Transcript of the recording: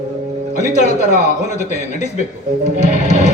ಅನಿತಾಳ ತರ ಅವನ ಜೊತೆ ನಟಿಸ್ಬೇಕು.